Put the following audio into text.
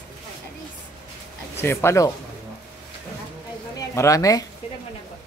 Sige, palo. Marami?